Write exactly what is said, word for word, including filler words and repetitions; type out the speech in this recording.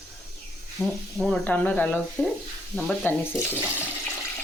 மூ மூணு டம்ளர் அளவுக்கு நம்ம தண்ணி சேர்த்துக்கிறோம்.